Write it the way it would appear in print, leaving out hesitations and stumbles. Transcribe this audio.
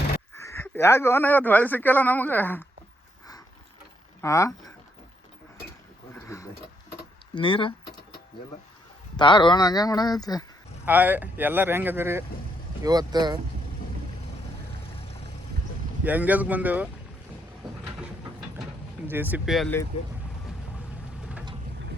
ಯಾಕೆ ಓನ ಇವತ್ತು ಹೊಳಿ ಸಿಕ್ಕಿಲ್ಲ ನಮಗೆ? ಹಾಂ, ನೀರ ತಾರು ಅಣ್ಣ, ಹಂಗೆ ಮಾಡೈತೆ. ಹಾಯ್ ಎಲ್ಲರೂ, ಹೆಂಗದಿರಿ? ಇವತ್ತು ಹೆಂಗದಕ್ಕೆ ಬಂದೆವು. JCB ಅಲ್ಲಿ ಐತಿ.